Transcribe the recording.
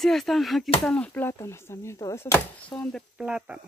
Sí, están, aquí están los plátanos también, todos esos son de plátanos.